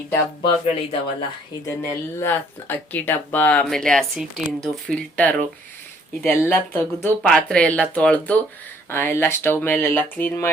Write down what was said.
ಡಬ್ಬಗಳಿದಾವಲ್ಲ, ಇದನ್ನೆಲ್ಲ ಅಕ್ಕಿ ಡಬ್ಬ, ಆಮೇಲೆ ಹಸಿಟ್ಟಿಂದು ಫಿಲ್ಟರು, ಇದೆಲ್ಲ ತೆಗೆದು ಪಾತ್ರೆ ಎಲ್ಲ ತೊಳೆದು ಎಲ್ಲ ಸ್ಟವ್ ಮೇಲೆಲ್ಲ ಕ್ಲೀನ್ ಮಾಡಿ.